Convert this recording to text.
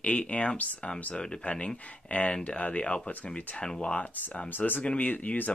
8 amps, so depending, and the output's going to be 10 watts. So this is going to be used.